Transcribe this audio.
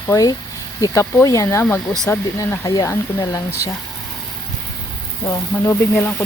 Hoy, gikapoya na mag-usab, di na, nahayaan ko na lang siya. So, manubig na lang ko.